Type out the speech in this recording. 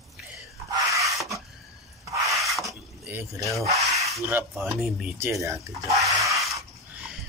देख रहे हो पूरा पानी नीचे जाके जमा है।